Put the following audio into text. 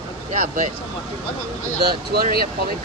Yeah, but the 200 ringgit probably.